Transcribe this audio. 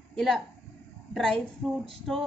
ఇలా డ్రై ఫ్రూట్స్తో.